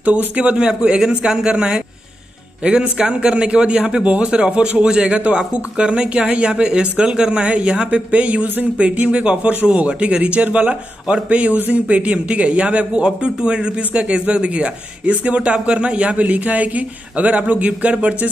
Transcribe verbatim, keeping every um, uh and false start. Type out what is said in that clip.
तो उसके बाद में आपको अगेन स्कैन करना है। अगेन स्कैन करने के बाद यहाँ पे बहुत सारे ऑफर शो हो जाएगा। तो आपको करना क्या है, यहाँ पे स्क्रॉल करना है, यहाँ पे पे यूजिंग पेटीएम का एक ऑफर शो होगा, ठीक है, रिचार्ज वाला और पे यूजिंग पेटीएम, ठीक है। यहाँ पे आपको up to two hundred rupees का कैशबैक दिखेगा। इसके बाद टैप करना, यहाँ पे लिखा है कि अगर आप लोग gift card purchase